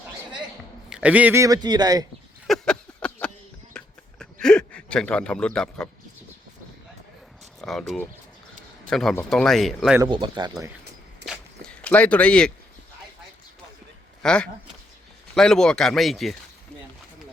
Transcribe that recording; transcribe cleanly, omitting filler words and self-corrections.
ไอวี่ไอวี่มาจีใด ช่างทอนทำรถดับครับ เอาดู ช่างทอนบอกต้องไล่ระบบอากาศหน่อย ไล่ตัวไหนอีก ฮะ ไล่ระบบอากาศมาอีกจี